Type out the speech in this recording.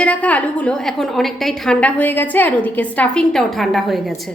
রাখা আলুগুলো এখন অনেকটাই ঠান্ডা হয়ে গেছে, আর ওদিকে স্টাফিংটাও ঠান্ডা হয়ে গেছে।